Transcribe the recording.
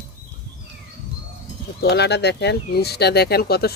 তলাটা দেখেন, নিচটা দেখেন কত।